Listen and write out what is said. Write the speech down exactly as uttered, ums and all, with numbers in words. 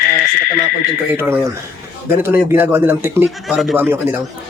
Sikat na mga content creator ngayon. Ganito na yung ginagawa nilang technique para dumami yung kanilang.